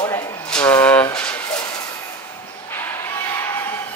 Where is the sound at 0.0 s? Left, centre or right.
Centre.